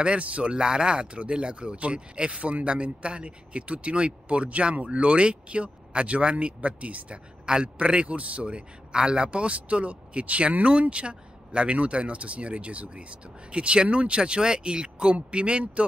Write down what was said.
Attraverso l'aratro della croce è fondamentale che tutti noi porgiamo l'orecchio a Giovanni Battista, al precursore, all'apostolo che ci annuncia la venuta del nostro Signore Gesù Cristo, che ci annuncia cioè il compimento.